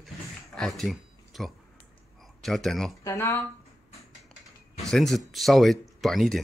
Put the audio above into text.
好，停，坐，就要等哦。等哦。绳子稍微短一点。